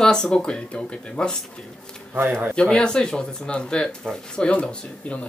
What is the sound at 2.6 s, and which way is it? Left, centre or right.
Speech, centre.